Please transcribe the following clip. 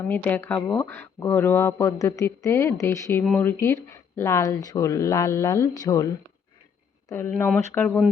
আমি দেখাবো ঘরোয়া পদ্ধতিতে দেশি মুরগির লাল ঝোল, লাল লাল ঝোল। তো নমস্কার বন্ধু।